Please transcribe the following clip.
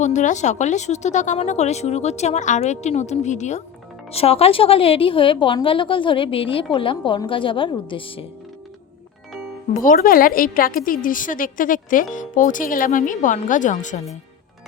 বন্ধুরা, সকলের সুস্থতা কামনা করে শুরু করছি আমার আরও একটি নতুন ভিডিও। সকাল সকাল রেডি হয়ে বনগাঁ লোকাল ধরে বেরিয়ে পড়লাম বনগাঁ যাবার উদ্দেশ্যে। ভোরবেলার এই প্রাকৃতিক দৃশ্য দেখতে দেখতে পৌঁছে গেলাম আমি বনগাঁ জংশনে।